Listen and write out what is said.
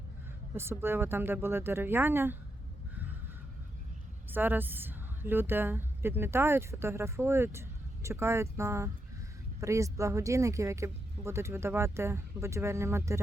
Особливо там, де були дерев'яні. Зараз люди підмітають, фотографують, чекають на приїзд благодійників, які будуть видавати будівельні матеріали.